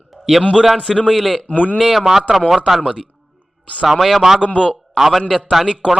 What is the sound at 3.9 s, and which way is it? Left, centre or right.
A man's voice, centre.